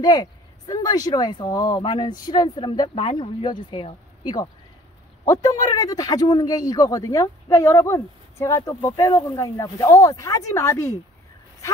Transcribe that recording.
근데 쓴 걸 싫어해서 많은 싫은 사람들 많이 울려주세요. 이거 어떤 거를 해도 다 좋은 게 이거거든요. 그러니까 여러분 제가 또 뭐 빼먹은 거 있나 보자. 사지마비.